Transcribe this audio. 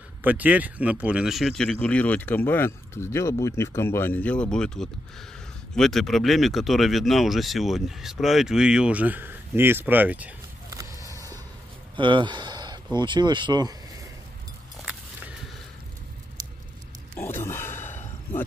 Потерь на поле, начнете регулировать комбайн, то есть дело будет не в комбайне, дело будет вот в этой проблеме, которая видна уже сегодня. Исправить вы ее уже не исправите. Получилось, что вот она.